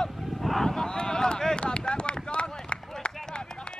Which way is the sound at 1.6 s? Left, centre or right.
Left.